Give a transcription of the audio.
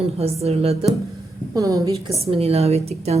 Hazırladım. Unumun bir kısmını ilave ettikten